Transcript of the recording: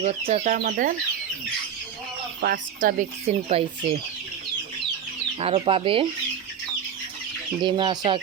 বাচ্চাটা আমাদের 5টা ভ্যাকসিন পাইছে, আরও পাবে। ডিমে আসা।